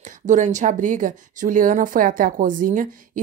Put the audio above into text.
Durante a briga, Juliana foi até a cozinha e